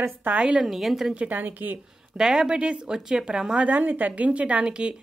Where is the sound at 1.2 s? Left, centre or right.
Right.